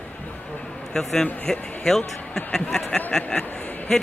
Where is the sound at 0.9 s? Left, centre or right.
Centre.